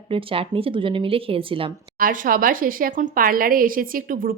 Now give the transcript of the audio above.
Plate chaat নিয়েছে, দুজনে মিলে খেয়েছিলাম। আর সবার শেষে এখন পার্লারে এসেছি একটু ভ্রু।